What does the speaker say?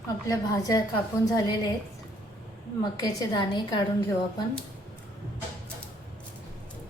आपल्या भाज्या कापून झालेल्या आहेत. मक्याचे दाणे काढून घेऊ आपण.